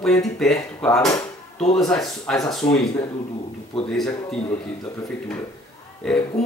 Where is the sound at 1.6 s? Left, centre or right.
Left.